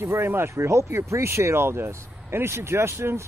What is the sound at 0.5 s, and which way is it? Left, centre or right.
Speech, right.